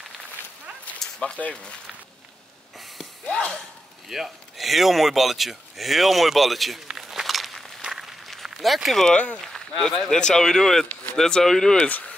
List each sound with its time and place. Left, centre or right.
1.2 s speech: left
3.3 s a sound: left
4.1 s speech: centre
7.0 s a sound: centre
9.1 s speech: left
9.4 s speech: centre